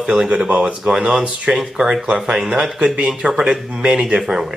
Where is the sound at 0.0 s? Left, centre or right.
Centre.